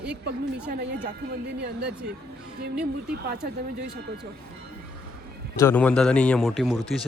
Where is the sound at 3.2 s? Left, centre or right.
Right.